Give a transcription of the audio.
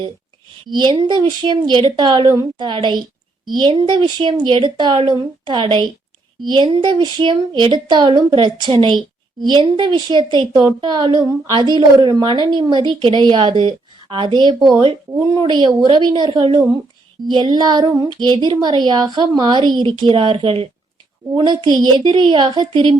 எந்த விஷயம் எடுத்தாலும் தடை, எந்த விஷயம் எடுத்தாலும் தடை, எந்த விஷயம் எடுத்தாலும் பிரச்சனை, எந்த விஷயத்தை தொட்டாலும் அதில் ஒரு மன நிம்மதி கிடையாது. அதேபோல் உன்னுடைய உறவினர்களும் எல்லாரும் எதிர்மறையாக மாறியிருக்கிறார்கள். உனக்கு எதிரியாக திரும்பி.